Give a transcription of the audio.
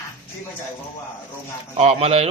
พี่มั่นใจว่าโรงงาน ออกมาเลย